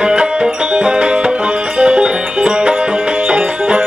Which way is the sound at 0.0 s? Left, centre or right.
Right.